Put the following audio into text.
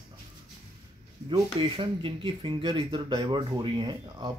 जो पेशेंट जिनकी फिंगर इधर डाइवर्ट हो रही हैं, आप।